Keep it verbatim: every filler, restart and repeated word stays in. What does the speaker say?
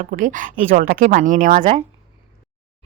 করে এই জলটাকে বানিয়ে নেওয়া যায়।